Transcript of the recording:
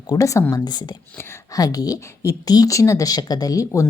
ಕೂಡ ಸಂಬಂಧಿಸಿದೆ. ಹಾಗೆಯೇ ಇತ್ತೀಚಿನ ದಶಕದಲ್ಲಿ ಒಂದು.